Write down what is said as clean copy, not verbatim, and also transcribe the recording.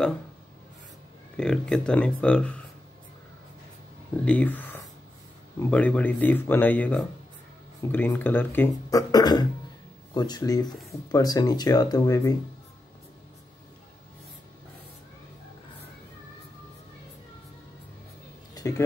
पेड़ के तने पर लीफ, बड़ी बड़ी लीफ बनाइएगा ग्रीन कलर की। कुछ लीफ ऊपर से नीचे आते हुए भी, ठीक है।